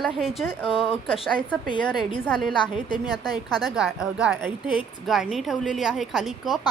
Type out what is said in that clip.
हे जे कषायाचं पेय रेडी झालेलं आहे ते मी आता एखादा इथे एक गाळणी ठेवलेली आहे, खाली कप.